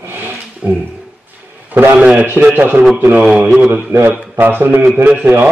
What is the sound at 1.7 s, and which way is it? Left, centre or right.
A man's voice, right.